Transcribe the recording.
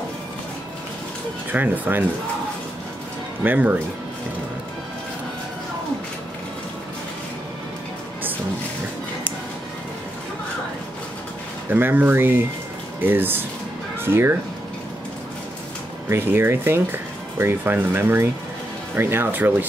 I'm trying to find the memory. Hang on. Somewhere. The memory is here. Right here, I think, where you find the memory. Right now it's really